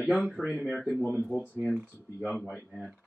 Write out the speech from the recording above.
A young Korean American woman holds hands with a young white man.